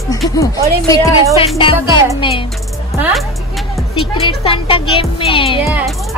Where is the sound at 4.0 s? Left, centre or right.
Centre.